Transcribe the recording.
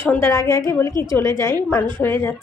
সন্ধ্যার আগে আগে বলি কি চলে যাই, মানুষ হয়ে যাচ্ছে।